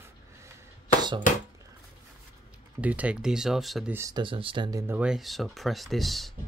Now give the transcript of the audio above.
So do take these off so this doesn't stand in the way. So press this.